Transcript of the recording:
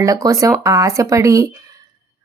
కోసం ఆశపడి.